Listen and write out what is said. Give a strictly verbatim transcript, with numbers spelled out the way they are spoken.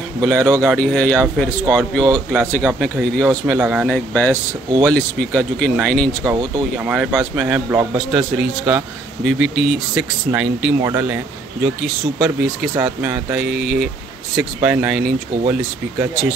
Bolero गाड़ी है या फिर स्कॉर्पियो क्लासिक आपने खरीदी है, उसमें लगाना एक best Oval speaker जो कि नाइन इंच का हो, तो ये हमारे पास में है ब्लॉकबस्टर सीरीज़ का B B T six ninety model है, जो कि सुपर बेस के साथ में आता है। ये six by nine inch oval speaker छः।